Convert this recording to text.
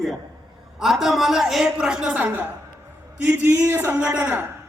आता मला एक प्रश्न सांगा की जी संघटना.